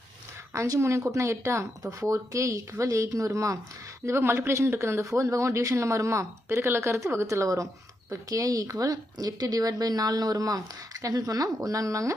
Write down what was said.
அஞ்சு மூணு கூட்டினா எட்டா? இப்போ 4k equal 8னு வருமா? இந்த பக்கம் மல்டிப்ளேஷன் இருக்கிற அந்த ஃபோர் இந்த பக்கம் டிவிஷனில் வருமா? பெருக்கல்ல கருத்து வகுத்தில் வரும். இப்போ K equal 8 divide by 4னு வருமா? கேன்சல் பண்ணால் ஒன்றாங்க.